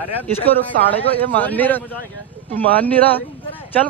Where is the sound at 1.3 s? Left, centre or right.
Centre.